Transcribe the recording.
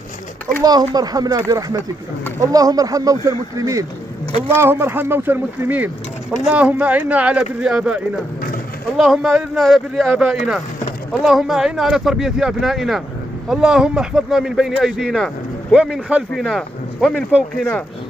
اللهم ارحمنا برحمتك، اللهم ارحم موتى المسلمين، اللهم ارحم موتى المسلمين، اللهم أعنا على بر آبائنا، اللهم أعنا على بر آبائنا، اللهم أعنا على تربية أبنائنا، اللهم احفظنا من بين أيدينا ومن خلفنا ومن فوقنا.